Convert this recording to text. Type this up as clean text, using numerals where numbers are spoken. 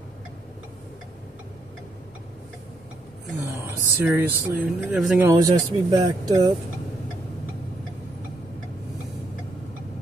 Oh, seriously, everything always has to be backed up.